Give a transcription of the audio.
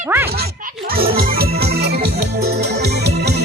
ว้าย